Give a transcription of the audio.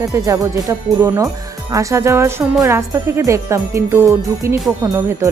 যাব যেটা পুরনো। আসা যাওয়ার সময় রাস্তা থেকে দেখতাম, কিন্তু ঢুকিনি কখনো ভেতরে।